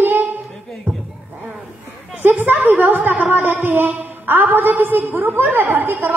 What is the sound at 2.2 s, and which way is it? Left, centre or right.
A woman's voice, right.